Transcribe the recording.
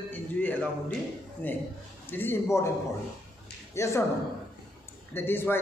Injury along with the neck. This is important for you. Yes or no? That is why.